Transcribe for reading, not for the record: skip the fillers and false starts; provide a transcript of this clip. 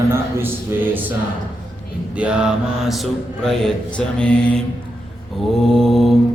Vishwesha വിദ്യാമാശു പ്രയച്ഛ may. Om.